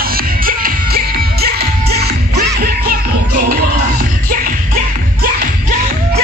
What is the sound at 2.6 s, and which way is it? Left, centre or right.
Music, right.